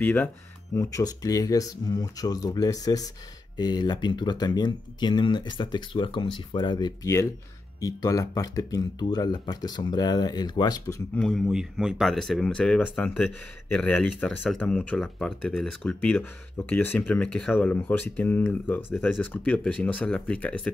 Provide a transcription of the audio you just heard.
Muchos pliegues, muchos dobleces. La pintura también tiene esta textura como si fuera de piel, y toda la parte pintura, la parte sombreada, el wash, pues muy, muy, muy padre. Se ve bastante realista, resalta mucho la parte del esculpido. Lo que yo siempre me he quejado, a lo mejor sí tienen los detalles de esculpido, pero si no se le aplica este